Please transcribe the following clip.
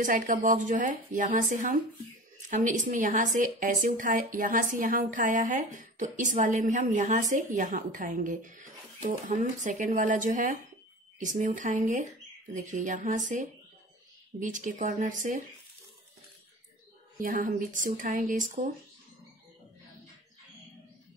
Side का box जो है यहाँ से हमने इसमें यहाँ से ऐसे उठाया, यहाँ से यहाँ उठाया है, तो इस वाले में हम यहाँ से यहाँ उठाएंगे। तो हम सेकंड वाला जो है इसमें उठाएंगे। तो देखिए यहाँ से बीच के कॉर्नर से यहाँ हम बीच से उठाएंगे इसको।